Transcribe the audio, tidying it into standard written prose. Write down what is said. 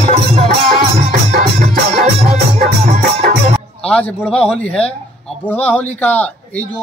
आज बुढ़वा होली है और बुढ़वा होली का ये जो।